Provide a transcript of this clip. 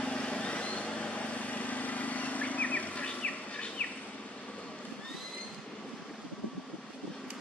(no speech)